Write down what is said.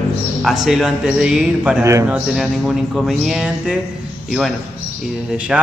Hacelo antes de ir para no tener ningún inconveniente. Y bueno, y desde ya.